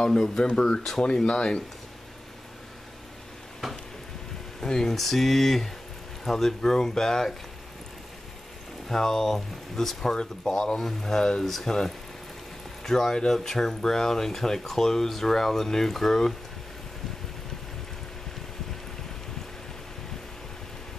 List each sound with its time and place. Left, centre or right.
0.0 s speech: centre
4.6 s speech: centre
4.9 s speech: centre
8.8 s speech: centre